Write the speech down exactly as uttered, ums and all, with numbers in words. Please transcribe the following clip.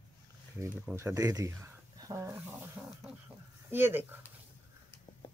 फिर कौन सा दे दिया? हाँ हाँ हाँ हाँ हाँ ये देखो।